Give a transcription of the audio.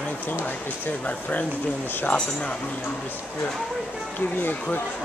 Anything, like I said, my friend's doing the shopping, not me. I'm just here giving you a quick